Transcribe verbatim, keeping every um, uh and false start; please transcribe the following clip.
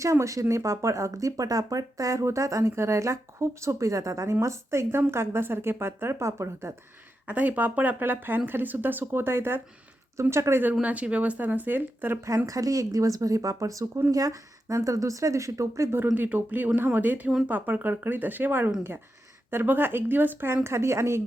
मशीनने पापड अगदी पटापट तयार होतात आणि करायला खूप सोपे जातात आणि मस्त एकदम कागदासारखे पातळ पापड होतात. आता हे पापड आपल्याला फॅनखालीसुद्धा सुकवता येतात. तुमच्याकडे जर उन्हाची व्यवस्था नसेल तर फॅनखाली एक दिवसभर हे पापड सुकवून घ्या. नंतर दुसऱ्या दिवशी टोपलीत भरून ती टोपली उन्हामध्ये ठेवून पापड कडकडीत असे वाळवून घ्या. तर बघा, एक दिवस फॅनखाली आणि एक